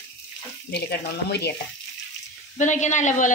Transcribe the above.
ഇതിൽ കിടന്നൊന്ന് മുരിയട്ടെ. ഇപ്പൊ നോക്കിയാൽ നല്ലപോലെ.